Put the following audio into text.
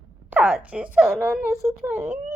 다시 살아나서 다행이야.